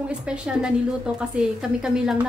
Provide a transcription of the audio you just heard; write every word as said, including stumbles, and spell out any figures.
Special na niluto kasi kami-kami lang.